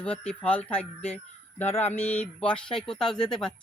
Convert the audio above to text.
ভর্তি ফল থাকবে। ধরো আমি বর্ষায় কোথাও যেতে পারছি।